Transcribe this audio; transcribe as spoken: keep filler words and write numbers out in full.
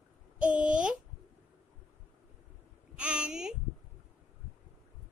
A N.